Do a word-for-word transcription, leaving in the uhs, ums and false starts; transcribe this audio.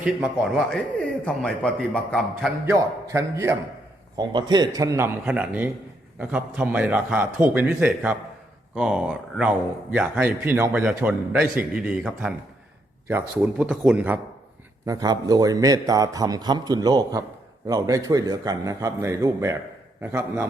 คิดมาก่อนว่า เอ๊ะทำไมประติมากรรมชั้นยอดชั้นเยี่ยมของประเทศชั้นนำขนาดนี้นะครับทำไมราคาถูกเป็นพิเศษครับ ก็เราอยากให้พี่น้องประชาชนได้สิ่งดีๆครับท่าน จากศูนย์พุทธคุณครับ นะครับ โดยเมตตาธรรมค้ำจุนโลกครับ เราได้ช่วยเหลือกันนะครับในรูปแบบนะครับนำ